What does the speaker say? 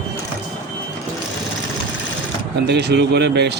এখান থেকে শুরু করে ব্যাক।